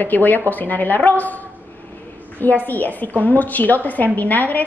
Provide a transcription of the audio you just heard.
Aquí voy a cocinar el arroz. Y así es, y con unos chilotes en vinagre